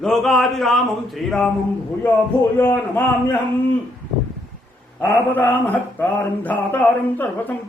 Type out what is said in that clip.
లోకాభిరామం శ్రీరామం భూయో భూయో నమామ్యహం. ఆపదామహత్తారం ధాతారం సర్వసం.